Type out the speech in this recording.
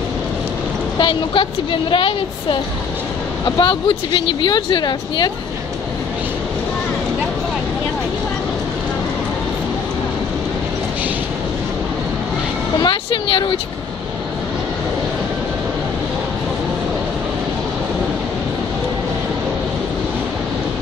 Тань, ну как тебе нравится? А по лбу тебе не бьет жираф, нет? Давай, давай. Помаши мне ручкой.